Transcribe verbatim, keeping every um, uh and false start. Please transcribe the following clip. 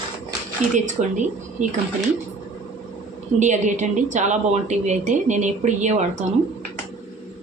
ఇది తెచ్చుకోండి. ఈ company India gate అండి. చాలా బాగుంటాయి ఇవి అయితే. నేను ఎప్పుడు ఇవే వాడతాను.